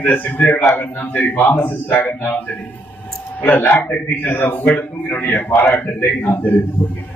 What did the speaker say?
செவிலியர்களாக இருந்தாலும் சரி, பார்மசிஸ்டாக இருந்தாலும் சரி, லேப் டெக்னீஷியன் உங்களுக்கும் என்னுடைய பாராட்டுகளை நான் தெரிவித்துக் கொள்கிறேன்.